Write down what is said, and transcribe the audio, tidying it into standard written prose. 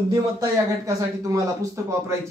बुद्धिमत्ता या घटकासाठी तुम्हाला पुस्तक वापरायची.